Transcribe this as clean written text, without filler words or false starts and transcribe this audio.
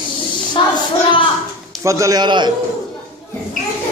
صفراء. تفضل يا رائد.